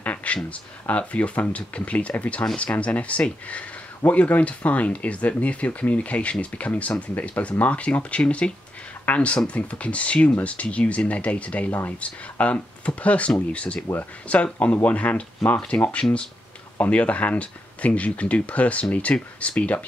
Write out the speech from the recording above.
Actions for your phone to complete every time it scans NFC. What you're going to find is that nearfield communication is becoming something that is both a marketing opportunity and something for consumers to use in their day-to-day lives, for personal use, as it were. So, on the one hand, marketing options. On the other hand, things you can do personally to speed up